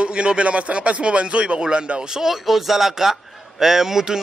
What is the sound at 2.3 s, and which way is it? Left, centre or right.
A man's voice, centre.